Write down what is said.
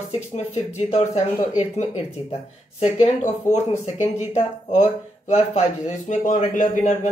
Sixth में fifth जीता और सेवन्थ और एट्थ में एट्थ जीता। सेकंड और फोर्थ में सेकंड जीता और 12 5 जीता। इसमें कौन रेगुलर विनर?